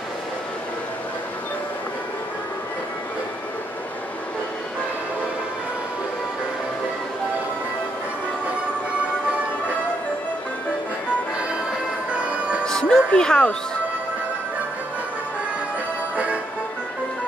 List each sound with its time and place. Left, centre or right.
12.2 s music: centre
12.6 s music: centre